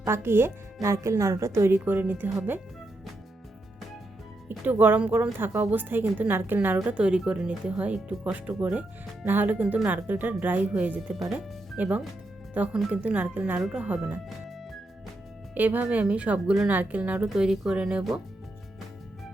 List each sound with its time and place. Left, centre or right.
0.0 s a woman's voice: right
0.8 s a woman's voice: right
4.4 s speech: right
6.9 s speech: right
15.5 s speech: right
17.3 s speech: centre